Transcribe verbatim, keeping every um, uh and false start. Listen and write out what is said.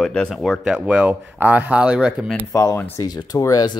It doesn't work that well. I highly recommend following Cesar Torres.